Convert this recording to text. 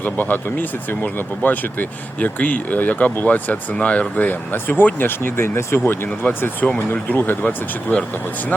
За багато місяців можна побачити, яка була ця ціна РДМ. На сьогоднішній день, на сьогодні, на 27.02.24, ціна